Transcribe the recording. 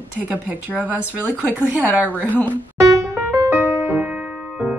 Take a picture of us really quickly at our room.